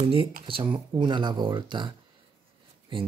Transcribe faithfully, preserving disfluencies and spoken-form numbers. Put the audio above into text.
Quindi facciamo una alla volta. Quindi.